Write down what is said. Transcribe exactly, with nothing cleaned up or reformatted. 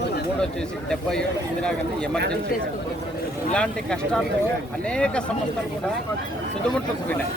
మూడు వచ్చేసి డెబ్బై ఏడు ఇందిరాగాంధీ ఎమర్జెన్సీ. ఇలాంటి కష్టాల్లో అనేక సంస్థలు కూడా తుదముట్టకు పోయినాయి.